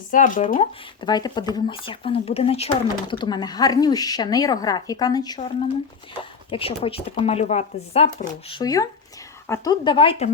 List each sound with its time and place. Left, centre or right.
0.1 s speech: left
1.0 s speech: centre
6.5 s speech: centre